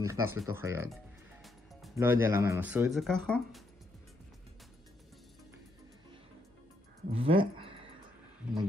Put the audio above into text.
נכנס לתוך היד. לא יודע למה הם עשו את זה ככה.